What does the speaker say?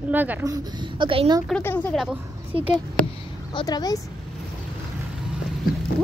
Lo agarro. Ok, no, creo que no se grabó. Así que otra vez.